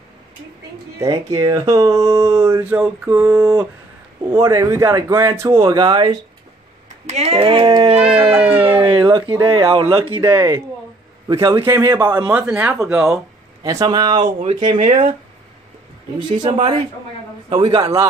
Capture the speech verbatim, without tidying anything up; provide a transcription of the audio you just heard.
Thank you. Thank you. Oh, so cool. What a, we got a grand tour, guys. Yay! Yay! Lucky day, our lucky day. Cool. Because we came here about a month and a half ago, and somehow when we came here, did we see somebody? So much. Oh my god, that was so Oh, we got lost.